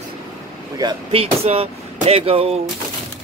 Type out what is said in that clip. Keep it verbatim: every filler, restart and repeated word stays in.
We got pizza, Eggos.